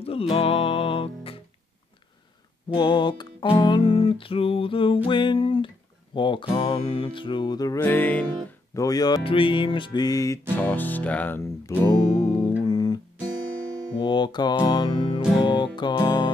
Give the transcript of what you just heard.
The lark. Walk on through the wind, walk on through the rain, though your dreams be tossed and blown. Walk on, walk on.